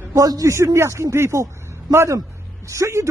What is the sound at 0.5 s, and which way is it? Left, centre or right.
Speech, right.